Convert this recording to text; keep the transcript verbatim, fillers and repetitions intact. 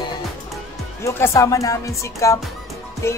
Yung kasama namin si Cap.